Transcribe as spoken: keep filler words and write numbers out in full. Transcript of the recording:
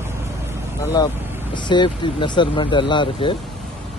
நல்லா safety measurement எல்லாம் இருக்குது.